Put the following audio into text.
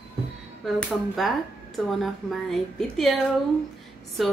Welcome back to one of my video. So